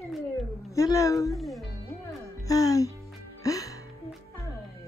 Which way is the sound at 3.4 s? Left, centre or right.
Centre.